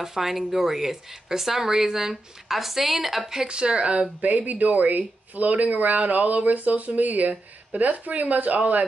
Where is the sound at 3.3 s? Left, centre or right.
Centre.